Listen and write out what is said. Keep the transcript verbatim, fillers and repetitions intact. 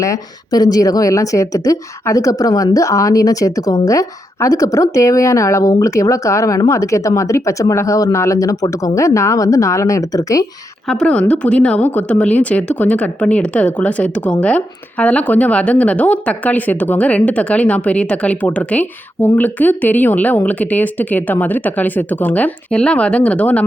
பெருஞ்சீரகம் எல்லாம் சேர்த்துட்டு அதுக்கப்புறம் வந்து ஆனியனை சேர்த்துக்கோங்க. அதுக்கப்புறம் தேவையான அளவு உங்களுக்கு எவ்வளோ காரம் வேணுமோ அதுக்கேற்ற மாதிரி பச்சை மிளகா ஒரு நாலஞ்செண்ணம் போட்டுக்கோங்க. நான் வந்து நாலெண்ணம் எடுத்திருக்கேன். அப்புறம் வந்து புதினாவும் கொத்தமல்லியும் சேர்த்து கொஞ்சம் கட் பண்ணி எடுத்து அதுக்குள்ளே சேர்த்துக்கோங்க. அதெல்லாம் கொஞ்சம் வதங்கினதும் தக்காளி சேர்த்துக்கோங்க. ரெண்டு தக்காளி நான் பெரிய தக்காளி போட்டிருக்கேன். உங்களுக்கு தெரியும்ல, உங்களுக்கு டேஸ்ட்டுக்கு ஏற்ற மாதிரி தக்காளி சேர்த்துக்கோங்க. எல்லாம் வதங்கினதும் நம்ம.